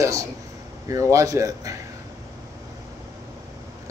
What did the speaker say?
This. Here, watch it.